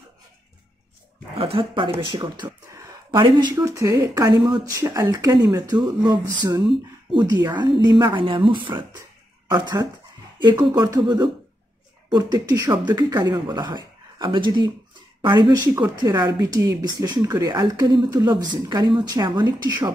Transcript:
অর্থাৎ পারিভাষিক অর্থ। পারিভাষিক অর্থে কালিমা হচ্ছে আল কালিমাতু লফজুন উদিয়া লিমা'না মুফরাদ, অর্থাৎ একক অর্থবোধক প্রত্যেকটি শব্দকে কালিমা বলা হয়। আমরা যদি পারিভাষিক অর্থের আরবিটি বিশ্লেষণ করি, আল কালিমাতু লফজুন, কালিমা হচ্ছে এমন একটি শব্দ।